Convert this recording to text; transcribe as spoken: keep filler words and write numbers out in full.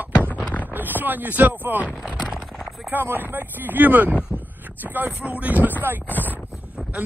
And shine yourself on. So come on, it makes you human to go through all these mistakes. And